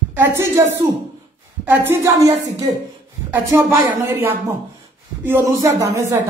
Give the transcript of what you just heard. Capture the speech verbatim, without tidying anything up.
Ẹtí Jésù, ẹtí jáde ẹsìké, ẹtí ọba yànnà eri agbọ̀n, ìyọnu zẹ̀dá mẹ́zẹ̀dá.